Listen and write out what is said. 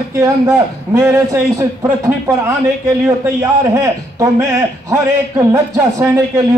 के अंदर मेरे से इस पृथ्वी पर आने के लिए तैयार है, तो मैं हर एक लज्जा सहने के लिए।